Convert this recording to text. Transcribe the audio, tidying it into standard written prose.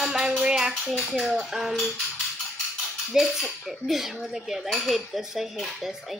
I'm reacting to this one again. I hate this. I hate this. I